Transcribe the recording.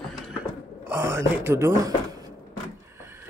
All I need to do.